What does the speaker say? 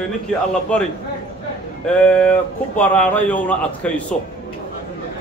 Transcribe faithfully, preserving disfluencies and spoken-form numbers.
Ninkii Allabari ku baraarayowna adkayso.